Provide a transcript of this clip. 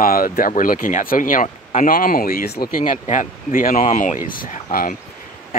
That we're looking at. So, you know, anomalies, looking at the anomalies.